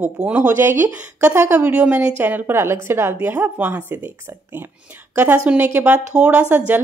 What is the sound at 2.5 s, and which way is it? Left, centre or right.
Speech, right.